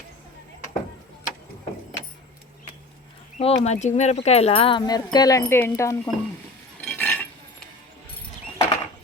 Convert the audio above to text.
ఓ మజ్జిగ మిరపకాయలా? మిరపకాయలు అంటే ఏంటో అనుకున్నాను.